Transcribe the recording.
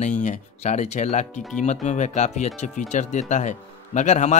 नहीं है। 6.5 लाख की कीमत में वह काफ़ी अच्छे फीचर्स देता है, मगर हमारे।